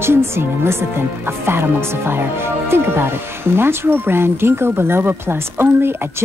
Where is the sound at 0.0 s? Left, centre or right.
Right.